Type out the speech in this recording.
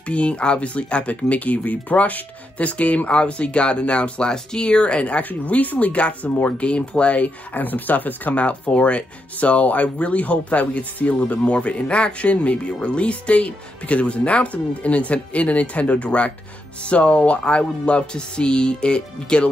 Being obviously Epic Mickey Rebrushed. This game obviously got announced last year and actually recently got some more gameplay and some stuff has come out for it. So I really hope that we could see a little bit more of it in action, maybe a release date, because it was announced in a Nintendo Direct. So I would love to see it get a